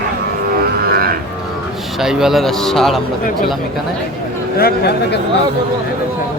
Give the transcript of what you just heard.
শাহিওয়ালের ষাঁড় আমরা দেখছিলাম এখানে।